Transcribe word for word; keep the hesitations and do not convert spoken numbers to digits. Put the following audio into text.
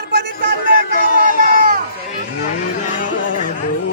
गणपती चालले गावाला.